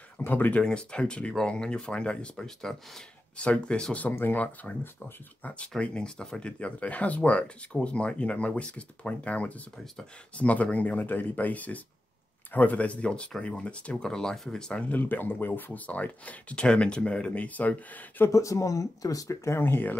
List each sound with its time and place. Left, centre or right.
0.2 s speech: left
0.6 s speech: left
2.4 s speech: centre
3.3 s speech: left
4.1 s speech: left
4.7 s speech: centre
14.5 s speech: centre
15.0 s speech: left
18.3 s speech: left
19.2 s speech: left
19.6 s speech: left